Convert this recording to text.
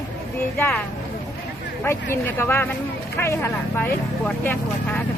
ดีจ้า ไปกินเนี่ยก็ว่ามันไข้หะละไปปวดแข้งปวดขาก็